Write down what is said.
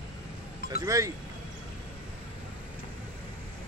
Shashi भाई।